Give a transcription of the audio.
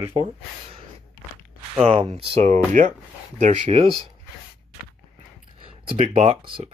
For. So yeah, there she is. It's a big box, so it